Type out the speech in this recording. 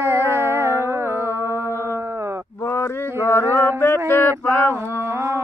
बरी घर बेटे पाऊँ।